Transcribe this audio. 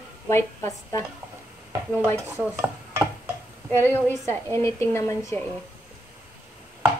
White pasta. Yung white sauce. Pero yung isa, anything naman siya eh.